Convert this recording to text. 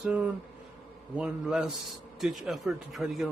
Soon. One last ditch effort to try to get